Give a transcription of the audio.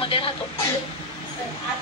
मध्ये राहतो.